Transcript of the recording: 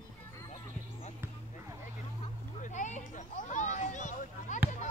Hey!